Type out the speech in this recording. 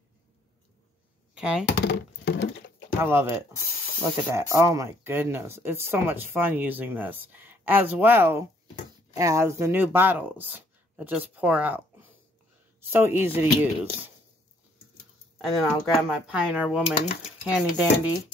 Okay. I love it. Look at that. Oh my goodness. It's so much fun using this. As well as the new bottles that just pour out. So easy to use. And then I'll grab my Pioneer Woman handy dandy.